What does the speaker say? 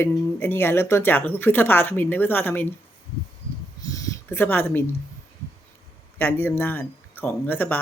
เป็นอันนี้ไงเริ่มต้นจากพฤษภาทมิฬนะพฤษภาทมิฬ พฤษภาทมิฬ การยึดอำนาจของรัฐบาล